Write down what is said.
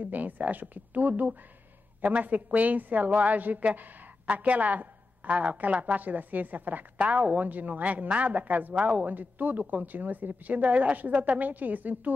Acho que tudo é uma sequência lógica. Aquela parte da ciência fractal, onde não é nada casual, onde tudo continua se repetindo, eu acho exatamente isso. Em tudo.